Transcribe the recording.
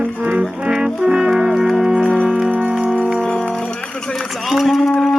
Ja, da haben wir sie jetzt alle.